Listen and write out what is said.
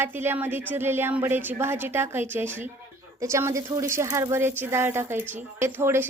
पातेल्यामध्ये चिरलेली आंबड्याची भाजी टाकायची अशी, त्याच्यामध्ये थोडीशी हरभऱ्याची डाळ टाकायची, ते थोडेसे.